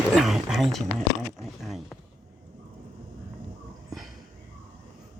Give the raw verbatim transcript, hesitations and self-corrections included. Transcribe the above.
Ai, ai, ai, ai, ai.